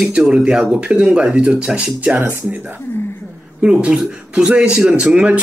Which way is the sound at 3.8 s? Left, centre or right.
Centre.